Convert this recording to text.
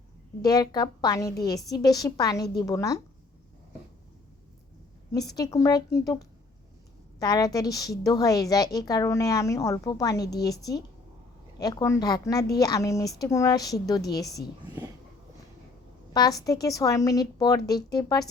1.5 cup পানি দিয়েছি, বেশি পানি দিব না। মিষ্টি কুমড়া কিন্তু তাড়াতাড়ি সিদ্ধ হয়ে যায়, এ কারণে আমি অল্প পানি দিয়েছি। এখন ঢাকনা দিয়ে আমি মিষ্টি কুমড়া সিদ্ধ দিয়েছি। 5 থেকে 6 মিনিট পর দেখতে পাচ্ছেন।